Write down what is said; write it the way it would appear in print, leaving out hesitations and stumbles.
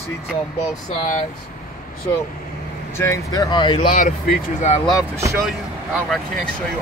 Seats on both sides. So, James, there are a lot of features I love to show you. However, I can't show you.